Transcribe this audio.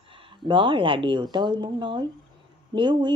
Đó là điều tôi muốn nói. Nếu quý.